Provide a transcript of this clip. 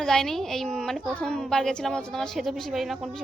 যাইনি, এই মানে প্রথমবার গেছিলাম হচ্ছে তোমার সেজো পিসি বাড়ি না কোন পিসি।